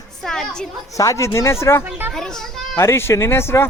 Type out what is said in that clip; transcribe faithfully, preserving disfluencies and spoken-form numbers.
ಸಾಜಿದ್. ಸಾಜಿದ್. ನಿನ್ನ ಹೆಸರು? ಹರೀಶ್. ಹರೀಶ್. ನಿನ್ನ ಹೆಸರು?